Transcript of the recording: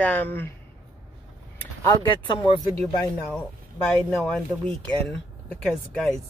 I'll get some more video by now on the weekend, because guys,